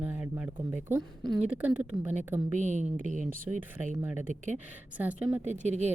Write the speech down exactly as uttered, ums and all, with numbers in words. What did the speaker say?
Add ಮಾಡ್ಕೊಬೇಕು. ಇದಕ್ಕಂತೂ ತುಂಬಾ ಕಮ್ಮಿ ಇಂಗ್ರೀಡಿಯೆಂಟ್ಸು ಇದು ಫ್ರೈ ಮಾಡೋದಕ್ಕೆ. ಸಾಸಿವೆ ಮತ್ತು ಜೀರಿಗೆ.